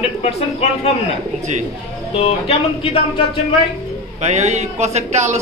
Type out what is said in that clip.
100% confirm না। জি। তো কেমন কি দাম চাচ্ছেন ভাই? ভাই ওই কসেরটা।